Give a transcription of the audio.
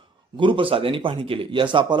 गुरुप्रसाद यांनी पाहणी केली. या सापाला.